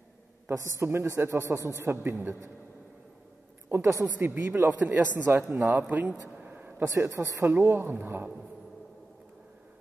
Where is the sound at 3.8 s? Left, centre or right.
Right.